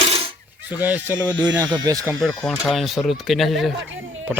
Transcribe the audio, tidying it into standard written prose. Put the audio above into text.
So guys, ચલો હવે દોઈ નાખો ભેંસ કમ્પ્લીટ. ખોણ ખાવાની શરૂઆત કરી નાખી છે.